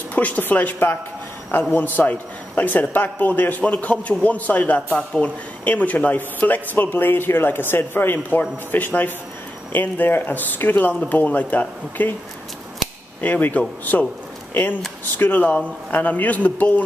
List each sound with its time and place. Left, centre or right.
0.1 s a man's voice: left
4.9 s speech: centre
5.6 s a man's voice: left
13.2 s a man's voice: left